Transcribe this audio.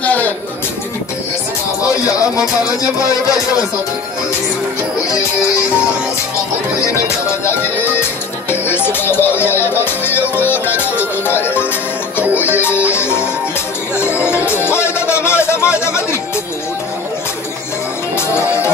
Oya, mama.